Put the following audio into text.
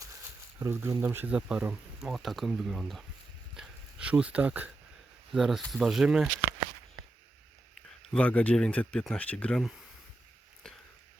Rozglądam się za parą. O, tak on wygląda. Szóstak. Zaraz zważymy. Waga 915 gram.